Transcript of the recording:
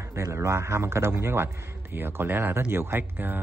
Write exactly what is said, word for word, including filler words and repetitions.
Đây là loa Harman Kardon nhé các bạn. Thì có lẽ là rất nhiều khách.